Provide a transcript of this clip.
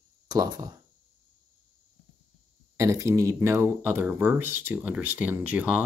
Khilafah. And if you need no other verse to understand jihad,